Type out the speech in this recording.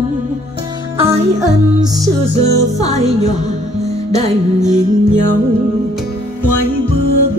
Ái ân xưa giờ phai nhòa, đành nhìn nhau quay bước.